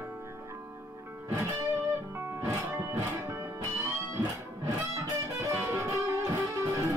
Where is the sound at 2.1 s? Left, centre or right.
Right.